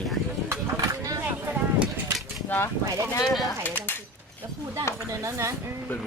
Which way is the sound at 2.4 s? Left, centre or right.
Left.